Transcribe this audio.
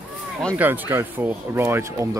I'm going to go for a ride on the